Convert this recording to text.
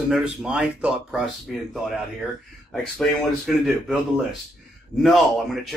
Notice my thought process being thought out here. I explain what it's going to do. Build the list. Null, I'm going to check.